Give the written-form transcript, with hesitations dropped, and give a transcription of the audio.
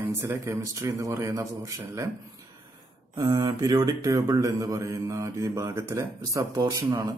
സയൻസിലെ chemistry എന്ന് പറയുന്ന പോർഷനിലെ periodic table എന്ന് പറയുന്ന ഒരു വിഭാഗത്തിലെ ഒരു സബ് പോർഷനാണ്.